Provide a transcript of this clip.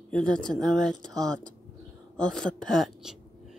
You listen a red hot off the patch.